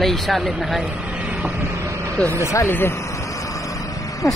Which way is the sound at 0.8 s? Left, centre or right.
Right.